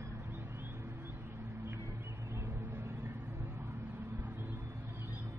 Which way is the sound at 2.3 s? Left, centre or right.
Right.